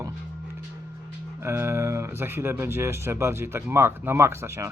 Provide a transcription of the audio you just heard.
Za chwilę będzie jeszcze bardziej tak na maksa ciężko.